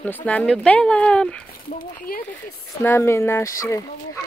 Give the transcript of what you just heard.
Но с нами Белла. С нами наши.